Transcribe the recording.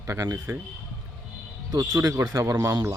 টাকা নিছে। তো চুরি করছে, আবার মামলা।